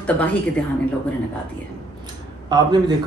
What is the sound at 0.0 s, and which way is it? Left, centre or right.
Speech, centre.